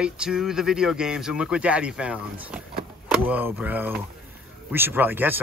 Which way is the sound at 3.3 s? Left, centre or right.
Centre.